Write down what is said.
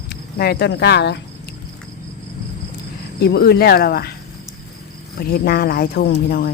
ในต้นกล้าละ อีกมื้ออื่นแล้วแล้ววะ ประเทศนาหลายทุ่งพี่น้องเอ้ย